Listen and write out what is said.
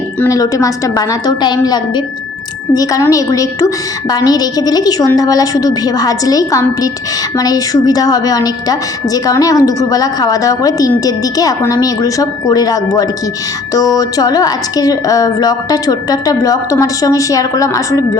মানে লোটে মাছটা বানাতেও টাইম লাগবে, যে কারণে এগুলো একটু বানিয়ে রেখে দিলে কি সন্ধ্যাবেলা শুধু ভাজলেই কমপ্লিট, মানে সুবিধা হবে অনেকটা। যে কারণে এখন দুপুরবেলা খাওয়া দাওয়া করে 3টের দিকে এখন আমি এগুলো সব করে রাখবো আর কি। তো চলো আজকের ব্লগটা ছোট্ট একটা ব্লগ তোমাদের সঙ্গে শেয়ার করলাম। আসলে।